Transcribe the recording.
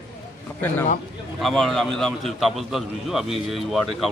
আপনার নাম? আমি নাম হচ্ছে তাপস দাস বিজু, আমি এই ওয়ার্ডে।